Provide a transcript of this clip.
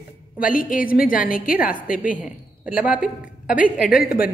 वाली एज में जाने के रास्ते पे हैं, मतलब आप अब एक एडल्ट बन।